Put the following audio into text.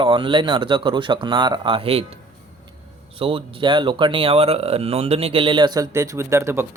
Online अर्ज करू शकणार आहेत. सो ज्या लोकांनी यावर नोंदणी केलेली असेल तेच विद्यार्थी फक्त.